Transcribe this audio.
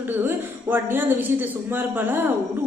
உடனே அந்த விஷயத்தை சும்மா இருப்பாளா? விடு.